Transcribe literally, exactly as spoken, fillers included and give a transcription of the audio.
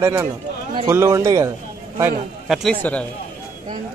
నన్ను ఫుల్ ఉండి కదా పైన ఎట్లా ఇస్తారు అవి?